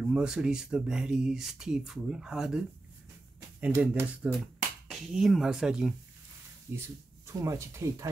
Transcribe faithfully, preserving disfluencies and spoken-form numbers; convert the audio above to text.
Muscle is the very stiff, hard, and then that's the keep massaging is too much take time.